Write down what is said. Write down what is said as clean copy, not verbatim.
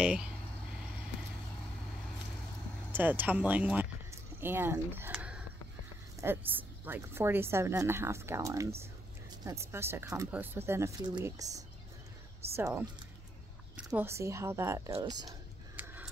It's a tumbling one, and it's like 47.5 gallons. That's supposed to compost within a few weeks. So we'll see how that goes.